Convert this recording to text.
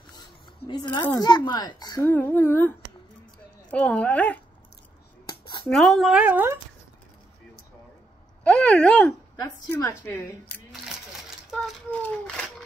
Misa, that's too much. Oh, eh. No, eh. Eh, no. That's too much, baby.